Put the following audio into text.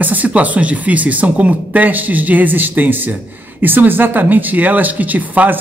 Essas situações difíceis são como testes de resistência e são exatamente elas que te fazem